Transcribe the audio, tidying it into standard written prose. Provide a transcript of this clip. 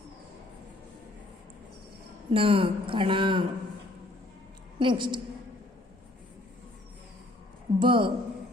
ಣ, ಕಣ. ನೆಕ್ಸ್ಟ್ ಬ.